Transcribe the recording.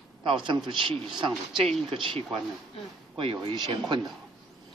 到生殖器以上的这一个器官呢，会有一些困扰。